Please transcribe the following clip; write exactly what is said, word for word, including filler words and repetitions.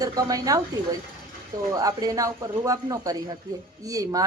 કમાઈને આવતી હોય તો આપણે એના ઉપર રૂવાબ ન કરી શકીએ. એ.